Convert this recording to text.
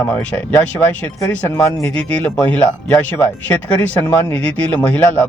समावेश आहे. याशिवाय शेतकरी सन्मान निधीतील महिला.